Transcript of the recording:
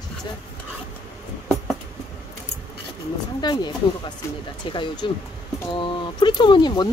진짜 너무 상당히 예쁜 것 같습니다. 제가 요즘 프리토모님 못